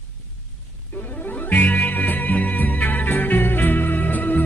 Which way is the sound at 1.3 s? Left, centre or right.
Left.